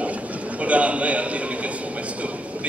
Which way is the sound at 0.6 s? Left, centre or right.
Right.